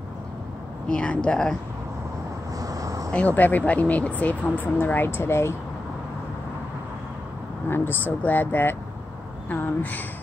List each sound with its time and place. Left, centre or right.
0.8 s speech: centre
2.5 s vehicle: right
3.1 s speech: left
7.6 s speech: left